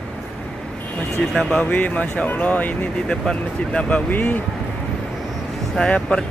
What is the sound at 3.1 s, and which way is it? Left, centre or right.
Speech, centre.